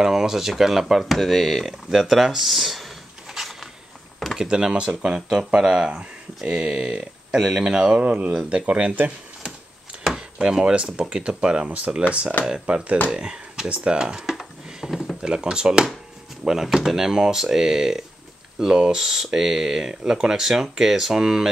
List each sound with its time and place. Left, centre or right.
0.0 s speech: centre
1.1 s speech: centre
3.3 s a sound: centre
4.4 s speech: centre
5.0 s speech: centre
8.6 s speech: right
10.6 s speech: right
14.8 s a sound: centre
15.2 s speech: centre